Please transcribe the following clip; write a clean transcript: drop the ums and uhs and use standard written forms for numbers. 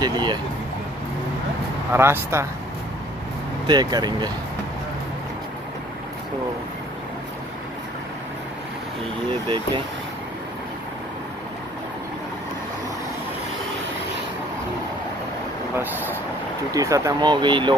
के लिए रास्ता तय करेंगे। तो ये देखें, बस ड्यूटी ख़त्म हो गई। लोग।